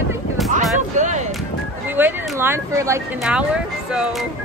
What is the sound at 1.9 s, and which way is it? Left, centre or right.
A woman's voice, centre.